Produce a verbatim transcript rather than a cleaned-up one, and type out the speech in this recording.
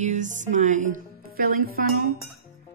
Use my filling funnel.